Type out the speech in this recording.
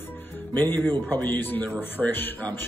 Many of you will probably be using the Refresh.